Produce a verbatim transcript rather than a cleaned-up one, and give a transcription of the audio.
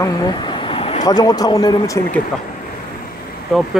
뭐 자전거 타고 내려면 재밌겠다. 옆에.